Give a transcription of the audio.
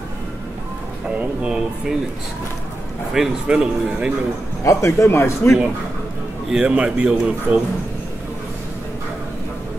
Oh, I'm going with Phoenix. Phoenix finna win. Ain't no. I think they might sweep them. Yeah, it might be over in 4.